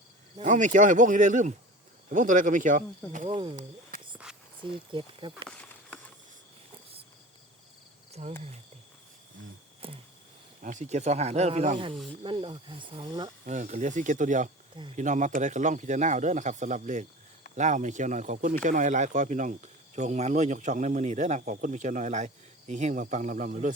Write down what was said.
เอ้าไม่เขียวให้วงอยู่ได้ลืมให้วงตัวใดก็ไม่เขียว วง47กับ25ติ เอา4725เด้อพี่น้อง เพราะว่ามันออก52เนาะ เออก็เหลือ47ตัวเดียว จ้า พี่น้องมาตัวใดก็ลองพิจารณาเอาเด้อนะครับสำหรับเลขเล่าวไม่เขียวหน่อยขอบคุณไม่เขียวหน่อยหลายขอพี่น้องโชคมารวยยกช่องในมื้อนี้เด้อนะครับขอบคุณไม่เขียวหน่อยหลายเฮงๆปังๆลำๆรวยๆ